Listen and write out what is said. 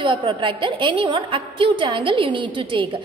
Your protractor, any one acute angle you need to take.